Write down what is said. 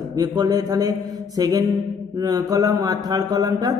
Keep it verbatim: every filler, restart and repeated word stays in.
বিয়োগ করলে তাহলে সেকেন্ড কলাম আর থার্ড কলামটা।